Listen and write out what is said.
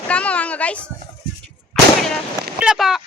மறக்காம வாங்க கைஸ். இல்லப்பா.